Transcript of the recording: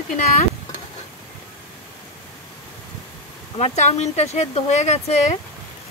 কিনা। আমার চাউমিনটা সেদ্ধ হয়ে গেছে।